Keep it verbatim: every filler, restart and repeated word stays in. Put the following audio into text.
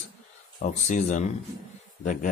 Oxygen, the.